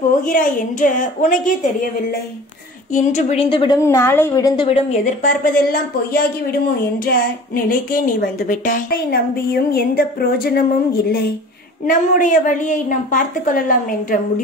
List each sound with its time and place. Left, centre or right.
0.2 s a woman's voice: left
2.9 s a woman's voice: left; by 4.6 s centre
4.6 s a woman's voice: left